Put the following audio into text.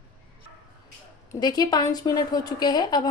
देखिए 5 मिनट हो चुके हैं। अब